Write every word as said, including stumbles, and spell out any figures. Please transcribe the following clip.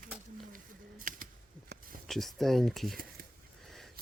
Чистенький.